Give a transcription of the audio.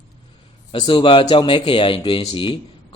အဆိုပါ ကျောက်မဲခရိုင်အတွင်းရှိ